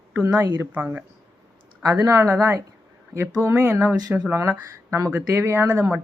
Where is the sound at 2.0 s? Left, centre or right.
Right.